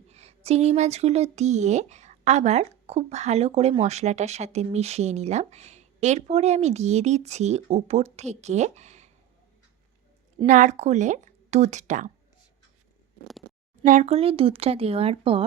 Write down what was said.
চিংড়ি মাছগুলো দিয়ে আবার খুব ভালো করে মশলাটার সাথে মিশিয়ে নিলাম। এরপরে আমি দিয়ে দিচ্ছি উপর থেকে নারকোলের দুধটা। নারকোলের দুধটা দেওয়ার পর।